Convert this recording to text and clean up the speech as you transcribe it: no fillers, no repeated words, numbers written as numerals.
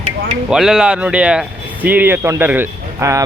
வள்ளலாரினுடைய சீரிய தொண்டர்கள்.